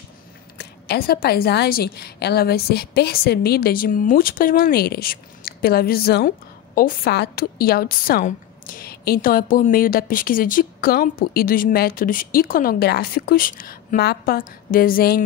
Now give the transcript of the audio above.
Essa paisagem, ela vai ser percebida de múltiplas maneiras, pela visão, olfato e audição. Então, é por meio da pesquisa de campo e dos métodos iconográficos, mapa, desenho,